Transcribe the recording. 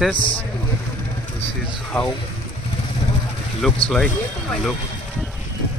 This is how it looks like. Look.